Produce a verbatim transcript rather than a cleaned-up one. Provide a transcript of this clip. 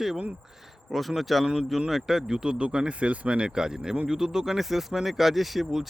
এবং পড়াশোনা চালানোর জন্য একটা জুতোর দোকানে সেলসম্যানের কাজ নেয় এবং জুতোর দোকানে সেলসম্যানের কাজে সে বলছে।